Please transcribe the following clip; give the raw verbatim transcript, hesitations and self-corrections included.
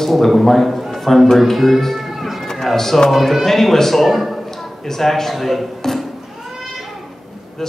That we might find very curious? Yeah, so the penny whistle is actually this.